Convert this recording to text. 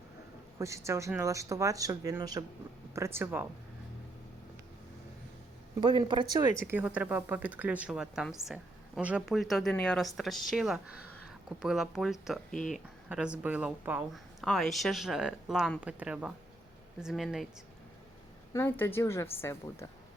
Хочеться вже налаштувати, щоб він уже працював. Бо він працює, тільки його треба попідключувати там все. Уже пульт один я розтрощила, купила пульт і розбила, впав. А, і ще ж лампи треба змінити. Ну і тоді вже все буде.